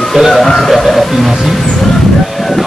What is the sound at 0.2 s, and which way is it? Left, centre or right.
Music, right.